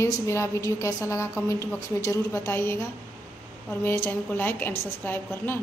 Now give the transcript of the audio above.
Friends, मेरा video कैसा लगा कमेंट बॉक्स में ज़रूर बताइएगा और मेरे चैनल को like and subscribe करना।